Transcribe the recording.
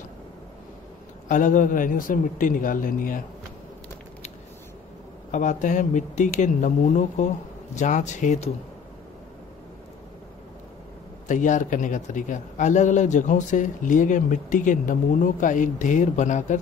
अलग अलग लाइनों से मिट्टी निकाल लेनी है। अब आते हैं मिट्टी के नमूनों को जांच हेतु तैयार करने का तरीका। अलग अलग जगहों से लिए गए मिट्टी के नमूनों का एक ढेर बनाकर।